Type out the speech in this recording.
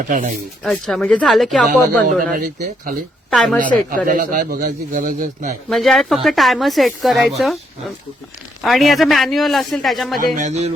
नाही. अच्छा, म्हणजे झालं की आपोआप बंद होणार. ऑटोमॅटिक ते खाली पडणार. टायमर सेट करायचं. आपल्याला काय बघायची गरजच नाही. म्हणजे फक्त टायमर सेट करायचं आणि याचं मॅन्युअल असेल त्याच्यामध्ये. मॅन्युअल.